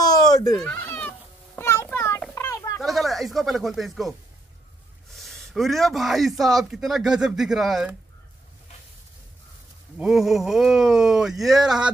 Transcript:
चलो चलो इसको पहले खोलते हैं इसको। अरे भाई साहब कितना गजब दिख रहा है। ओ हो, ये रहा।